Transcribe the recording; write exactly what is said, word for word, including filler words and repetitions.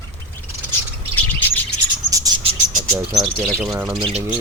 അത്യാവശ്യം ആർക്കെങ്കിലൊക്കെ വേണമെന്നുണ്ടെങ്കിൽ.